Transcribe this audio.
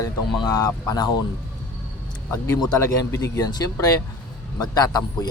Itong mga panahon. Pag di mo talaga yan binigyan, siyempre, magtatampo yan.